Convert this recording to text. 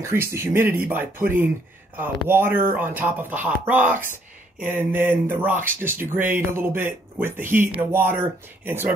Increase the humidity by putting water on top of the hot rocks, and then the rocks just degrade a little bit with the heat and the water, and so